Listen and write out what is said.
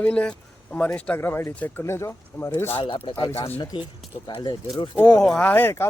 આવીને અમારી Instagram ID check કરી લેજો, એમાં રીલ્સ કાલ આપણે કઈ કામ નથી તો કાલે જરૂર. ઓહો, હા, હે કાલ.